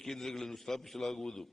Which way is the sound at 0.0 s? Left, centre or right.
Centre.